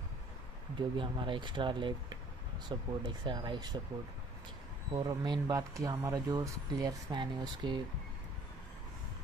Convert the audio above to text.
जो भी हमारा extra left support, extra right support. और मेन बात की हमारा जो क्लियर स्पैन है उसके।